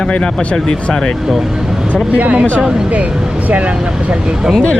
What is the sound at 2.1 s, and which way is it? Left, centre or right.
Speech, right.